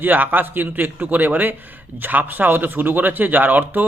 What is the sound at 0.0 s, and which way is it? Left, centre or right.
A man's voice, right.